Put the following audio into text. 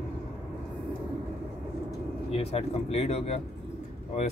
ये set complete हो गया। और।